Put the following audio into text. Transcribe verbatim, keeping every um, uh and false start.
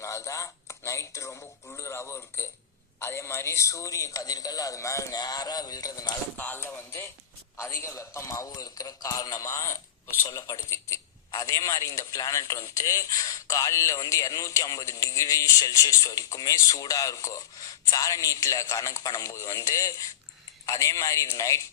தான் நைட்டு ரொம்ப குளிராகவும் இருக்குது. அதே மாதிரி சூரிய கதிர்கள் அது மேலே நேராக விழுறதுனால காலைல வந்து அதிக வெப்பமாகவும் இருக்கிற காரணமாக சொல்லப்படுது. அதே மாதிரி இந்த பிளானட் வந்து காலையில் வந்து இரநூத்தி ஐம்பது டிகிரி செல்சியஸ் வரைக்குமே சூடாக இருக்கும் ஃபாரன்ஹீட்டில் கணக்கு பண்ணும்போது வந்து. அதே மாதிரி இது நைட்.